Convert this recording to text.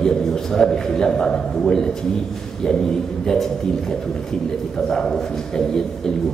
اليد اليسرى، بخلاف بعض الدول التي يعني ذات الدين الكاثوليكي التي تضعه في اليد اليمنى.